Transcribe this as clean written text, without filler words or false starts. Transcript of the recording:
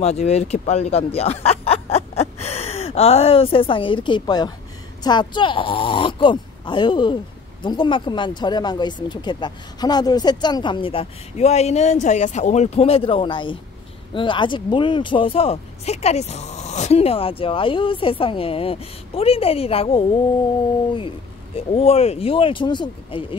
하지 왜 이렇게 빨리 간디야. 아유 세상에 이렇게 이뻐요. 자, 조금 아유 눈꽃만큼만 저렴한 거 있으면 좋겠다. 하나 둘 셋 짠 갑니다. 이 아이는 저희가 오늘 봄에 들어온 아이. 아직 물 줘서 색깔이 선명하죠. 아유 세상에. 뿌리 내리라고 5월 6월 중순.